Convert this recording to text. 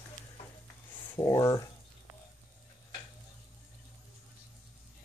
4.